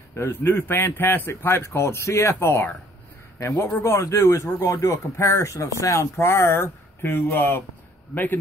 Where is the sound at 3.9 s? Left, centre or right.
Left.